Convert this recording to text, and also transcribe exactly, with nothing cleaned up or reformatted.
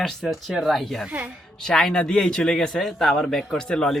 আসছে হচ্ছে রাইয়ান। হ্যাঁ। সে আয়না দিয়েই চলে গেছে, তা আবার ব্যাক করছে ললি।